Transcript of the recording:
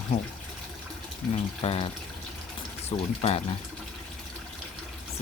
61808นะ